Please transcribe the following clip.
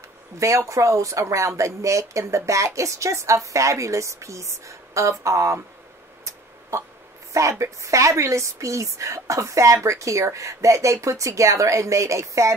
Velcros around the neck and the back. It's just a fabulous piece of fabric here that they put together and made a